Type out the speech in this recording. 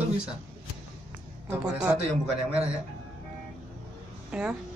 Bisa. Mau foto. Satu yang bukan yang merah ya. Ya.